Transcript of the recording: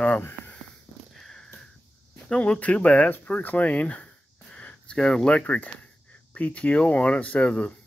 Don't look too bad. It's pretty clean. It's got an electric PTO on it instead of the